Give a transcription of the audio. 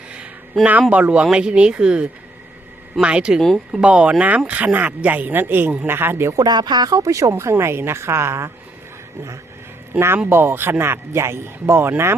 น้ำบ่อหลวงในที่นี้คือ หมายถึงบ่อน้ำขนาดใหญ่นั่นเองนะคะ เดี๋ยวครูดาพาเข้าไปชมข้างในนะคะ นะ น้ำบ่อขนาดใหญ่ บ่อน้ำ